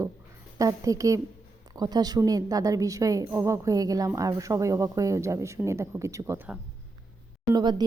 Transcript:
তার থেকে কথা শুনে দাদার বিষয়ে অবাক হয়ে গেলাম, আর সবাই অবাক হয়ে যাবে শুনে। দেখো কিছু কথা। ধন্যবাদ।